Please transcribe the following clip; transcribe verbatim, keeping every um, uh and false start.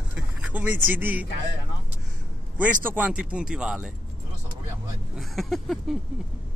Come i C D? Eh, no? Questo quanti punti vale? Non lo so, proviamo, dai.